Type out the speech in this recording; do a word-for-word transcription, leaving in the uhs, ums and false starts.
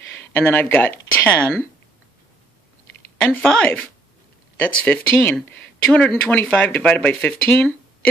And then I've got ten and five. That's fifteen. two hundred twenty-five divided by fifteen.